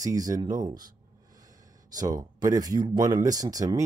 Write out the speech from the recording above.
Sees and knows. So, but if you want to listen to me,